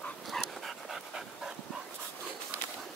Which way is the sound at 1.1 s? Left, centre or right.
Centre.